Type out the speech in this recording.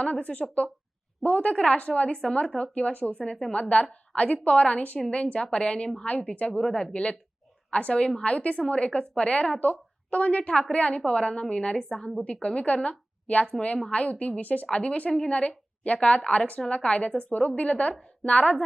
दिसू शकतो. बहुतेक राष्ट्रवादी समर्थक किंवा शिवसेनेचे मतदार अजित पवार आणि शिंदेच्या पर्यायाने महायुतीच्या विरोधात गेलेत. अशावेळी महायुतीसमोर एकच पर्याय राहतो, तो म्हणजे ठाकरे आणि पवारांना मिळणारी सहानुभूती कमी करणं. याचमुळे महायुती विशेष अधिवेशन घेणारे. या काळात आरक्षणाला कायद्याचं स्वरूप दिलं तर नाराज.